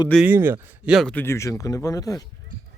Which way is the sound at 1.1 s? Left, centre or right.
Left.